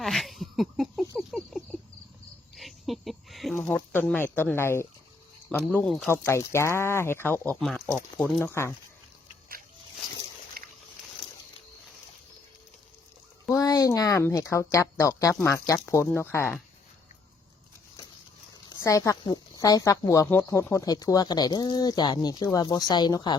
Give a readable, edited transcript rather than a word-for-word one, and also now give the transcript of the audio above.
มาหดต้นไม้ต้นไร บำรุงเข้าไปจ้า ให้เขาออกหมากออกผลเนาะค่ะ สวยงามให้เขาจับดอกจับหมากจับผลเนาะค่ะ ใส่ฝักบัวหดหดหดให้ทั่วก็ได้เด้อจ้านี่คือว่าบ่ใส่เนาะค่ะ